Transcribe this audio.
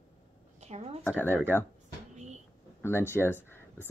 Okay, there we go. And then she has this